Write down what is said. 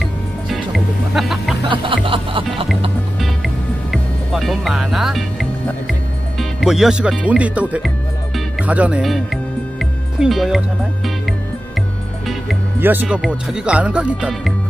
7,500만. 오빠 돈 많아? 알지? 뭐 이 아저씨가 좋은 데 있다고 가자네. 푸인 여여 참아이? 이 아저씨가 뭐 자기가 아는 가게 있다네.